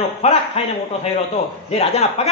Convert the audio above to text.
ખોરાક ખાઈને મોટો થયેલો હતો, જે રાજાના પગાર.